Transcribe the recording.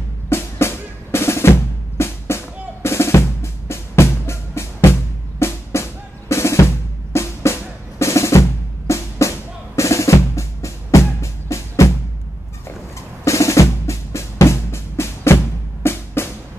(no speech)